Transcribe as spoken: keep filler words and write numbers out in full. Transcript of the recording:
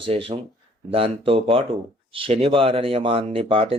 విశేషం. దాంతోపాటు శనివార నియమాన్ని పాటి.